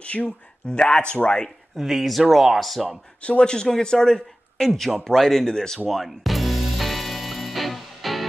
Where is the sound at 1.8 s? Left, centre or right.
Centre.